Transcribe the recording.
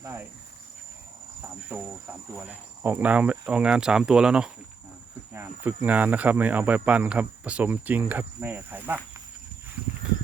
ได้ สามตัวสามตัวแล้ว ออกงานสามตัวแล้วเนาะ ฝึกงาน ฝึกงานนะครับในเอาไปปั้นครับ ผสมจริงครับ แม่ไทยบ้าง